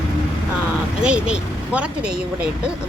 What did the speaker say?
നെയ്യ് കുറച്ച് നെയ്യും കൂടെ ഇട്ട്.